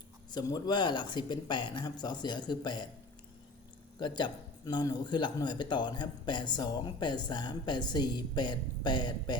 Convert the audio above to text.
สมมุติว่าหลัก10เป็น8นะครับสอเสือคือ 8 ก็จับนอนหนูคือหลักหน่วยไปต่อนะครับ 8 2 8 3 8 4 8 8 8